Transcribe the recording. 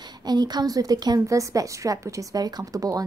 And it comes with the canvas back strap, which is very comfortable on.